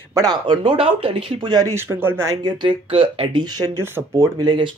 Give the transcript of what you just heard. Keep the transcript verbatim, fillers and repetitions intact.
But no doubt Nikhil Pujari East Bengal में आएंगे तो एक एडिशन जो सपोर्ट मिलेगा।